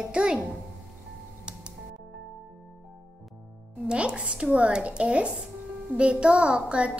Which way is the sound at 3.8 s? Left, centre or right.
Right.